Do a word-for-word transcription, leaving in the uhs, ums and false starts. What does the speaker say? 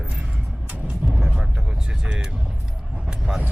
ব্যাপারটা হচ্ছে যে বাচ্চা।